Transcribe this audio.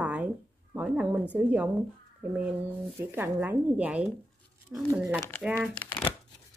Lại mỗi lần mình sử dụng thì mình chỉ cần lấy như vậy đó, mình lật ra.